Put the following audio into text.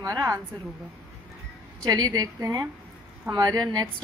हमारा आंसर होगा। चलिए देखते हैं हमारा नेक्स्ट।